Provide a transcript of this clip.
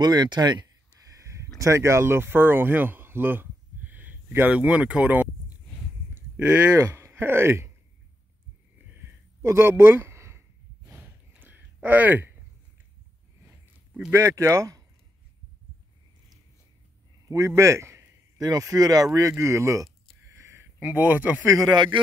Bully and Tank. Tank got a little fur on him. Look, he got his winter coat on. Yeah. Hey. What's up, Bully? Hey. We back, y'all. We back. They done filled out real good, look. Them boys done filled out good.